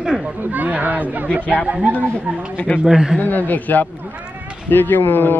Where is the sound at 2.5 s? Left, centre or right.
Left.